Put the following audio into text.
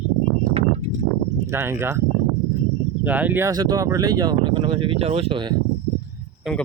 ગાય ગા. જો હાલી આવશે તો આપણે લઈ જાવ, નકર પછી વિચાર ઓછો છે. કેમ કે.